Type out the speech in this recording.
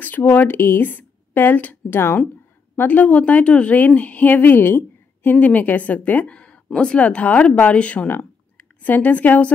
Next word is pelt down, मतलब होता है to rain heavily. Hindi में कह सकते हैं मूसलाधार बारिश होना। सेंटेंस क्या हो सकता?